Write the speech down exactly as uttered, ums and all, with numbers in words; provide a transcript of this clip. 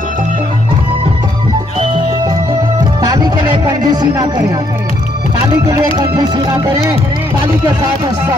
ताली के लिए कंजूसी ना करें, ताली के लिए कंजूसी ना करें, ताली के साथ।